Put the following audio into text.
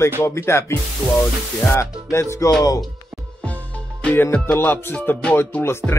Mitä vittua oikeesti, hää? Let's go! Tiedän, että lapsista voi tulla.